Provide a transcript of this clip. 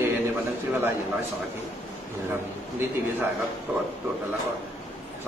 เนี่ยมันต้องใช้เวลาอย่างน้อย2 อาทิตย์นะครับนิติวิทยาศาสตร์ก็ตรวจไปแล้วก็